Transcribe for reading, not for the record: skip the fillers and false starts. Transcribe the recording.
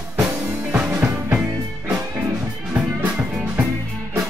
(no speech)